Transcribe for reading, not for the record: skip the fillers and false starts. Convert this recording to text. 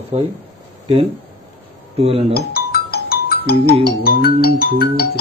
5, 10, 12 and half. ఇవి 1 2.